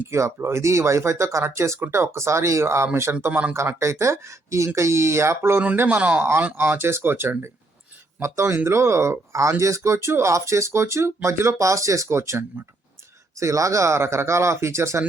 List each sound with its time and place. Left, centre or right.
0.1 s speech: right
6.0 s speech: centre
6.6 s speech: right